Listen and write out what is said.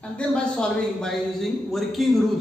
And then by solving by using working rule.